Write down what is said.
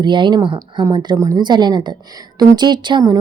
सूर्याय नमः हा मंत्र म्हणून झाल्यानंतर तुमची इच्छा.